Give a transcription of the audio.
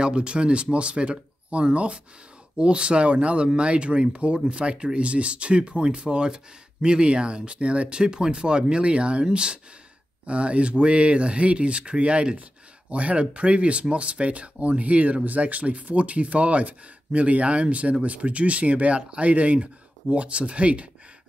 Able to turn this MOSFET on and off. Also, another major important factor is this 2.5 milliohms. Now that 2.5 milliohms is where the heat is created. I had a previous MOSFET on here that it was actually 45 milliohms and it was producing about 18 watts of heat.